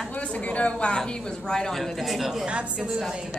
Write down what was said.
Louis Agudo, wow, he was right on today. Good stuff. Absolutely.